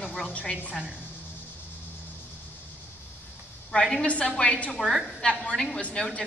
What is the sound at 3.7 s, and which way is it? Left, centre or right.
A woman's voice, centre.